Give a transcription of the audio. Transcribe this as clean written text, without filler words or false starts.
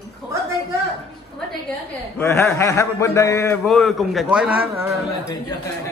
Birthday girl. Birthday girl kìa. Rồi happy birthday vô cùng cái quay nè.